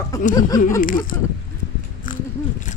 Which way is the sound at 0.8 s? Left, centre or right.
Left.